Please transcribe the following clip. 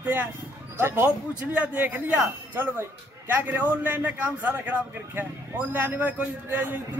हैं। तो बहुत पूछ लिया, देख लिया, चलो भाई क्या करें, ऑनलाइन ने काम सारा खराब कर रखा है। ऑनलाइन में कोई।